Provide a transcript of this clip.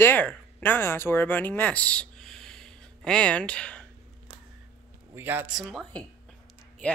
There. Now I don't have to worry about any mess. And we got some light.